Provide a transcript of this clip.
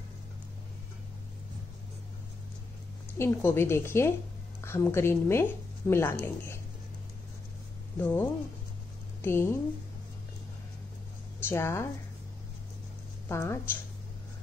इनको भी देखिए हम ग्रीन में मिला लेंगे। 2 3 4 5।